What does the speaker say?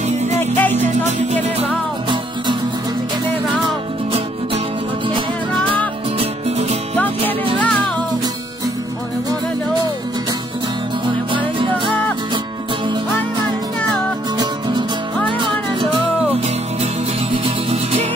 Communication, don't you get me wrong. Don't you get me wrong. Don't you get me wrong. Don't get me wrong. Only wanna know. Only wanna know. Only wanna know. Only wanna know.